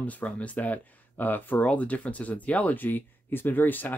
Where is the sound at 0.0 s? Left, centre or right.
Left.